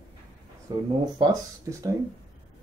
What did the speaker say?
So no fuss this time.